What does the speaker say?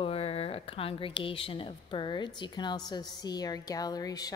A congregation of birds. You can also see our gallery shot.